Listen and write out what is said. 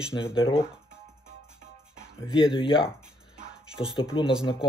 Дорог, верю я, что ступлю на знакомый.